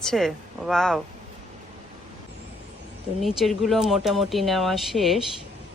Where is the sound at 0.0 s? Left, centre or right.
Centre.